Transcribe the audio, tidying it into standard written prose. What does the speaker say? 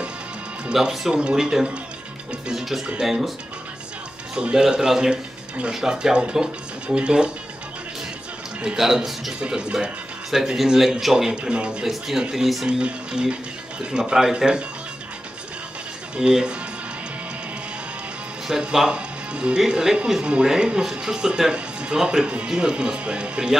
Когато се уморите от физическа дейност, се отделят разни неща в тялото, които ви карат да се чувствате добре. След един лек джогинг, примерно 20 на 30 минути, като направите, и след това дори леко изморени, но се чувствате в едно преповдигнато настроение. Приятно.